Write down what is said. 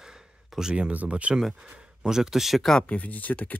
Pożyjemy, zobaczymy. Może ktoś się kapnie, widzicie, takie